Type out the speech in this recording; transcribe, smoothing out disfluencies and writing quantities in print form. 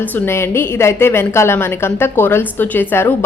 ఉన్నాయండి. ఇదైతే వెనకాల మనకంతా కోరల్స్తో చేశారు.